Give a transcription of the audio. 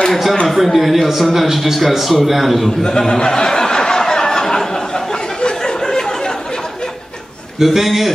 Like I tell my friend Danielle, sometimes you just got to slow down a little bit, you know? The thing